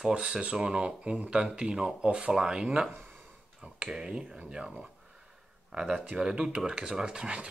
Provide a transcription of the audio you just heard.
Forse sono un tantino offline. Ok, andiamo ad attivare tutto perché sennò altrimenti.